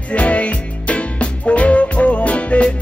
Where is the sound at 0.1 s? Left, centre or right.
Left.